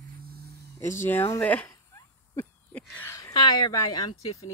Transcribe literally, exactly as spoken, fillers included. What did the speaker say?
Is Jen on there? Hi, everybody. I'm Tiffany.